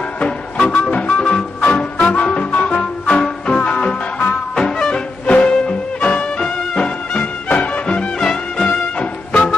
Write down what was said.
(no speech)